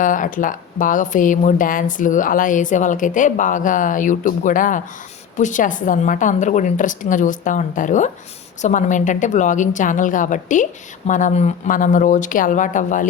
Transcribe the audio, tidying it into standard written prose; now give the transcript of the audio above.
అట్లా బాగా ఫేమ్, డ్యాన్స్లు అలా వేసే వాళ్ళకైతే బాగా యూట్యూబ్ కూడా పుష్ చేస్తుంది అనమాట. అందరూ కూడా ఇంట్రెస్టింగ్గా చూస్తూ ఉంటారు. సో మనం ఏంటంటే వ్లాగింగ్ ఛానల్ కాబట్టి మనం రోజుకి అలవాటు అవ్వాలి.